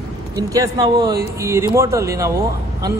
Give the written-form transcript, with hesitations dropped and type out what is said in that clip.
In case ನಾವು ಈ ರಿಮೋಟಲ್ಲಿ ನಾವು.